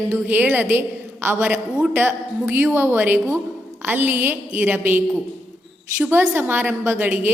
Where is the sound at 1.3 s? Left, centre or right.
Right.